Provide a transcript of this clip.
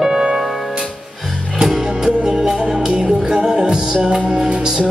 이어폰을 나눠 끼고 걸었어.